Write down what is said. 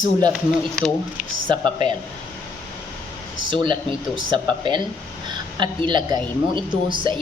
Sulat mo ito sa papel. Sulat mo ito sa papel at ilagay mo ito sa